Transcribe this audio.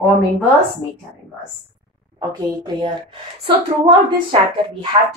Ohm inverse, meter inverse. Okay, clear? So throughout this chapter, we have to